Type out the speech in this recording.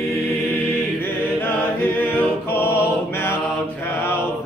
In a hill called Mount Calvary.